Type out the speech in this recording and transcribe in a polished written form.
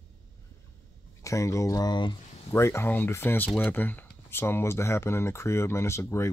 Can't go wrong. Great home defense weapon. Something was to happen in the crib, man, it's a great